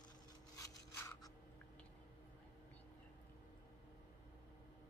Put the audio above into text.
Can I use my finger?